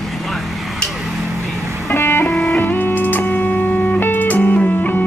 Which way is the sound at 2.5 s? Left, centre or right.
Left.